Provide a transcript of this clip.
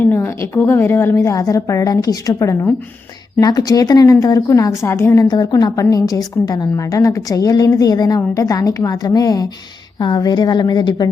నేను ఎక్కువగా వేరే వాళ్ళ మీద ఆధారపడడానికి ఇష్టపడను. నాకు చేతనైనంత వరకు, నాకు సాధ్యమైనంత వరకు నా పని నేను చేసుకుంటాను అనమాట. నాకు చెయ్యలేనిది ఏదైనా ఉంటే దానికి మాత్రమే వేరే వాళ్ళ మీద డిపెండ్.